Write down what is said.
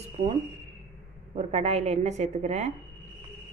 Spoon ஒரு கடாயில் எண்ணெய் சேர்த்துக்கிறேன்.